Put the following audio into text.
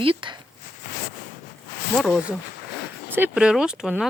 Від морозу. Цей прирост вона.